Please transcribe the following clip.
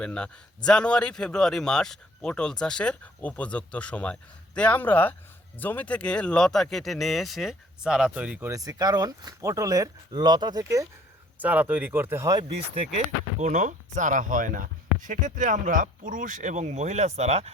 না। জানুয়ারি ফেব্রুয়ারি মাস পটল চাষের উপযুক্ত সময়। তাই আমরা জমি থেকে লতা কেটে নিয়ে এসে চারা তৈরি করেছি, কারণ পটলের লতা থেকে চারা তৈরি করতে হয়, বীজ থেকে কোনো চারা হয় না। সেক্ষেত্রে আমরা পুরুষ এবং মহিলা চারা।